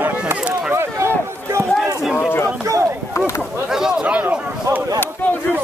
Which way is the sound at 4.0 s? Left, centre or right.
Right.